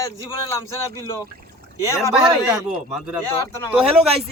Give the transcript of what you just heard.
জীবনে লামছে না বিলো। তো হ্যালো গাইস।